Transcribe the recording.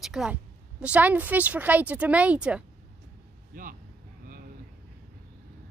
Te klein. We zijn de vis vergeten te meten. Ja.